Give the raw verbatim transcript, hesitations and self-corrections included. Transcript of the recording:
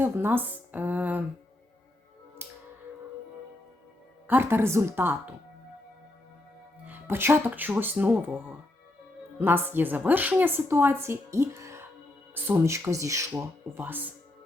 В нас е, карта результату, початок чогось нового. У нас є завершення ситуації, і сонечко зійшло у вас.